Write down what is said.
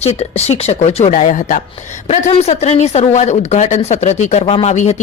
શિક્ષકો જોડાયા હતા. પ્રથમ સત્રની શરૂઆત ઉદ્ઘાટન સત્રથી કરવામાં આવી હતી.